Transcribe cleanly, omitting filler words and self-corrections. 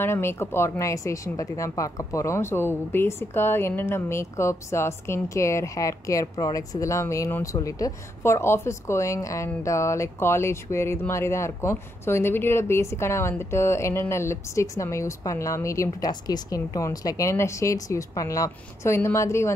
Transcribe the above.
Makeup organisation பற்றி தான் பார்க்க போகிறோம். ஸோ பேசிக்காக என்னென்ன makeups, skin care, hair care products இதெல்லாம் வேணும்னு சொல்லிட்டு for office going and like college wear இது மாதிரி தான் இருக்கும். ஸோ இந்த வீடியோவில் பேசிக்காக நான் வந்துட்டு என்னென்ன லிப்ஸ்டிக்ஸ் நம்ம யூஸ் பண்ணலாம், medium to dusky skin tones, like என்னென்ன ஷேட்ஸ் யூஸ் பண்ணலாம். ஸோ இந்த மாதிரி.